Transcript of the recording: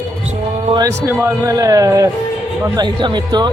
So ice cream ಆದಮೇಲೆ ಒಂದು item ಇತ್ತು.